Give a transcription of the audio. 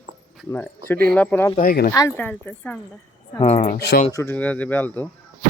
नाही, शूटिंगला पण आलतो आहे की नाही? आलत आलत, सांग. हां, सॉंग शूटिंगला बी आलतो.